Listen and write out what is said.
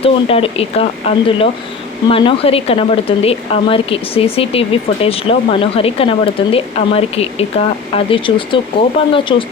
ఉంటాడు. ఇక అందులో మనోహరి కనబడుతుంది అమర్కి. సీసీటీవీ ఫుటేజ్లో మనోహరి కనబడుతుంది అమర్కి. ఇక అది చూస్తూ కోపంగా చూస్తూ.